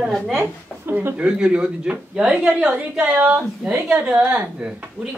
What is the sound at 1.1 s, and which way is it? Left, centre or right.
A woman's voice, centre.